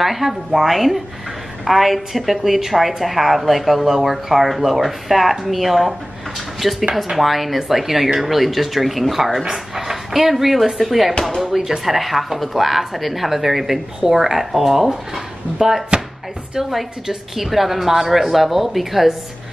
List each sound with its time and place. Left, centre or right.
0.0 s speech: centre
9.8 s dog: centre
10.3 s speech: centre
11.4 s speech: centre
17.1 s speech: centre